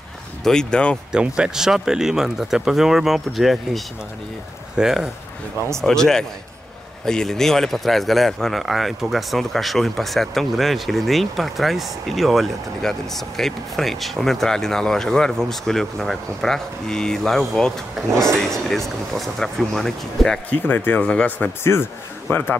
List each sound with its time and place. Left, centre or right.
0.4 s speech: centre
1.1 s speech: centre
5.8 s speech: centre
20.4 s speech: left
21.7 s a man's voice: left